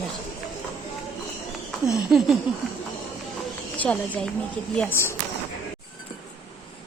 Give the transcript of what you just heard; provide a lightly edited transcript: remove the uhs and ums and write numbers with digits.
চলো যাই, মেয়েকে দিয়ে আসি।